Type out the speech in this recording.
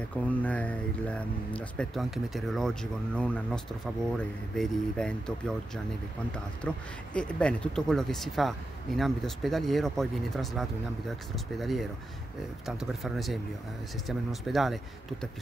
Con l'aspetto anche meteorologico non a nostro favore, vedi vento, pioggia, neve e quant'altro. E ebbene, tutto quello che si fa in ambito ospedaliero poi viene traslato in ambito extraospedaliero. Tanto per fare un esempio, se stiamo in un ospedale tutto è più